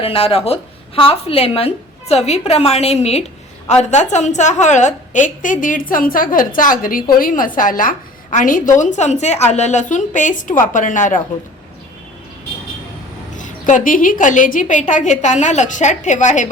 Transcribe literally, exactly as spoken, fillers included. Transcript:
करणार आहोत. Half lemon, चवीप्रमाणे मीठ, अर्धा चमचा हळद, एक ते दीड चमचा घरचा आगरी कोळी मसाला आणि दोन चमचे आलं लसूण पेस्ट वापरणार आहोत. कधीही कलेजी पेठा घेताना लक्षात ठेवा, हे.